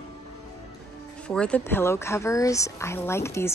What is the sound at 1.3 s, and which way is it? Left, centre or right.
A woman's voice, centre.